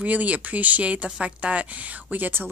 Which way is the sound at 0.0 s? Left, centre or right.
Right.